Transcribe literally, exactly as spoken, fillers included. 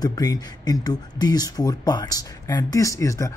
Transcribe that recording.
The brain into these four parts, and this is the